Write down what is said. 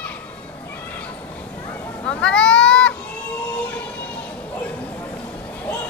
頑張れ。